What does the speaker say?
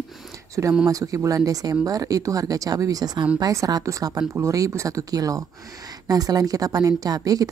Sudah memasuki bulan Desember, itu harga cabai bisa sampai 180.000 1 kilo. Nah, selain kita panen cabai, kita